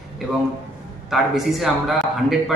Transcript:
এবং তার বেসিসে আমরা 100%